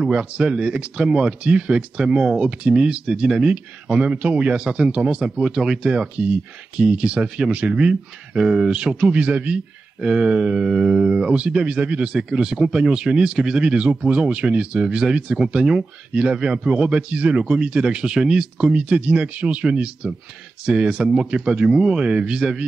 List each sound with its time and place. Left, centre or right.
0.1 s speech: centre
18.9 s speech: right